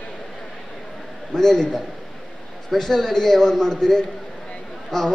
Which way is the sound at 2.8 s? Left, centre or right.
Centre.